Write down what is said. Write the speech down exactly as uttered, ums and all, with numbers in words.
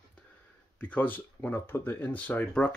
Because when I put the inside bracket